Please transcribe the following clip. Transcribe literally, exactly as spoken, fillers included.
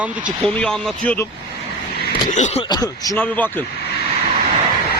Ki konuyu anlatıyordum. Şuna bir bakın.